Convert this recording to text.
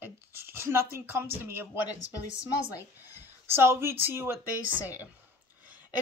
Nothing comes to me of what it really smells like. So I'll read to you what they say.